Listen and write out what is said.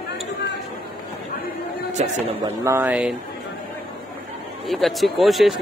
Jersey number 9, एक अच्छी कोशिश।